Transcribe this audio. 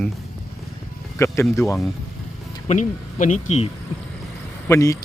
เกือบเต็มดวง วันนี้กี่ วันนี้